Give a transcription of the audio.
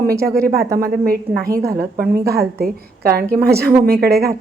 मम्मीच्या घरी भातामध्ये मीठ नाही घालत, पण मी घालते, कारण की माझ्या मम्मीकडे घातलं.